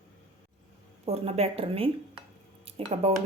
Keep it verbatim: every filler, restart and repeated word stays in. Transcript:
पूर्ण बॅटर मी एका बाउल.